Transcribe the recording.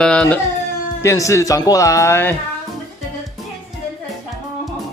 电视转过来。这个电视人才强哦。